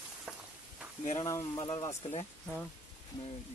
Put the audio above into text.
मेरा नाम अंबालाल वास्कल है। हाँ। मैं।